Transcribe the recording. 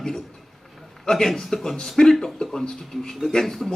বিরুদ্ধে, against the spirit of the constitution, against the